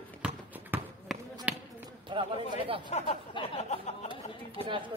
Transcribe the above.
Wala pa rin talaga.